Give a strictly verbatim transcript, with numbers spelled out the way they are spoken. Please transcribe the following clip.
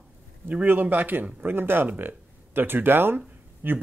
You reel them back in, bring them down a bit. They're too down, you